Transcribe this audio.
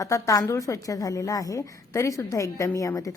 आता तांदूळ स्वच्छ झालेला आहे, तरीसुद्धा एकदा मी यामध्ये